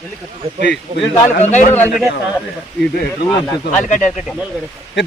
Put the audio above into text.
ಈ ಡ್ರಮ್. ಅಲ್ಲಿ ಕಟ್ಟಿ, ಅಲ್ಲಿ ಕಟ್ಟಿ.